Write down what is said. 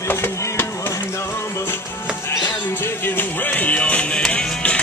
Making you a number and taking away your name.